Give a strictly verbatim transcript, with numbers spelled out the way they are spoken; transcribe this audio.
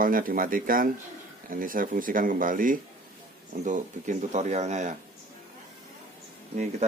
Dimatikan, ini saya fungsikan kembali untuk bikin tutorialnya ya. Ini kita